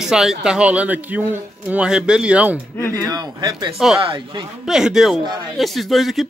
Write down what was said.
Tá rolando aqui uma rebelião. Rebelião, repescagem. Ó, perdeu. Esses dois aqui.